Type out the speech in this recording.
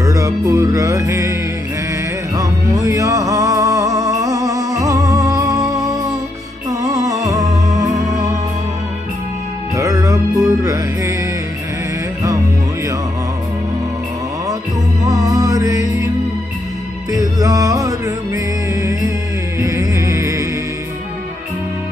तड़प रहे हैं हम यहाँ, तड़प रहे हैं हम यहाँ तुम्हारे इंतजार में।